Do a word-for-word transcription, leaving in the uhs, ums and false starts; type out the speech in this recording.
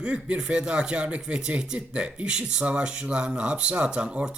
Büyük bir fedakarlık ve tehditle IŞİD savaşçılarını hapse atan Orta